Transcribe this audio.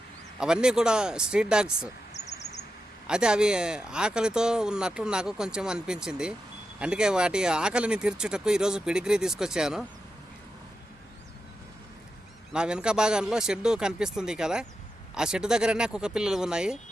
అవన్నీ కూడా street dogs. అయితే అవి ఆకలితో ఉన్నట్లు నాకు కొంచెం అనిపించింది. అందుకే వాటి ఆకలిని తీర్చుటకు ఈరోజు పెడిగ్రీ తీసుకొచ్చాను. నా వెనుక భాగంలో షెడ్డు కనిపిస్తుంది కదా, ఆ షెడ్డు దగ్గరనే కుక్క పిల్లలు ఉన్నాయి.